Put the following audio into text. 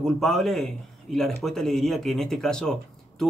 Culpable, y la respuesta le diría que en este caso tuvo.